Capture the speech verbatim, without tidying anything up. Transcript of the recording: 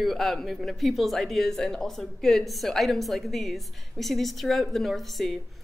Uh, movement of peoples, ideas, and also goods, so items like these. We see these throughout the North Sea.